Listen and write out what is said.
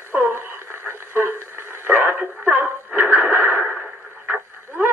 Pronto? Pronto.